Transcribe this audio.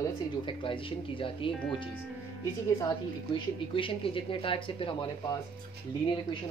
मदद से जो फैक्टराइजेशन की जाती है वो चीज़। इसी के साथ ही इक्वेशन के जितने टाइप्स है, फिर हमारे पास लीनियर इक्वेशन।